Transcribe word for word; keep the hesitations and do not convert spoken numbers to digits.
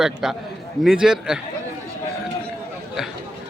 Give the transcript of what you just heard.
একটা নিজের।